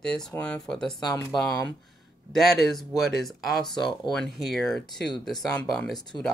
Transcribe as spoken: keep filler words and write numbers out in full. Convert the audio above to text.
This one for the Sun Bum. That is what is also on here too. The Sun Bum is two dollars.